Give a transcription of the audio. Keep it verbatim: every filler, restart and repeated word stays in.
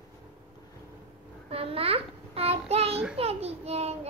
Mama, ada ini di.